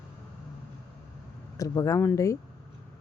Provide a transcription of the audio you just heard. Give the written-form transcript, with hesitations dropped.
तर बघा मंडळी.